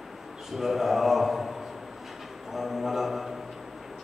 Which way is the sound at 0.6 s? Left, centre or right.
Centre.